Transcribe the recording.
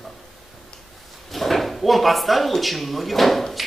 Он подставил очень многих журналистов.